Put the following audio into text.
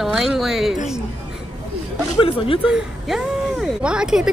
Language. Dang. You put this on YouTube? Yeah. Why I can't think.